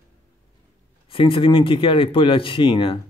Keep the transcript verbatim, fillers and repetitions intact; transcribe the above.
Senza dimenticare poi la Cina.